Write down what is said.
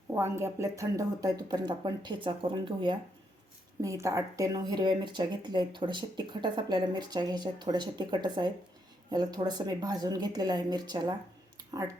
वांगे आपले थंड होत आहे तोपर्यंत आपण ठेचा करून घेऊया. मी इथं 8 ते 9 हिरव्या मिरच्या घेतल्या आहेत. थोड्याशा तिखटच आपल्याला मिरच्या घ्यायच्या आहेत, थोड्याशा तिखटच आहेत. याला थोडंसं मी भाजून घेतलेलं आहे मिरच्याला. 8.